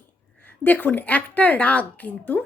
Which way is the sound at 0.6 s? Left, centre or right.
Left.